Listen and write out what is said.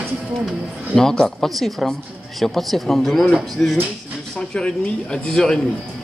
Ну а как? По цифрам. Все по цифрам. Demain, le petit déjeuner, c'est de 5h30 à 10h30.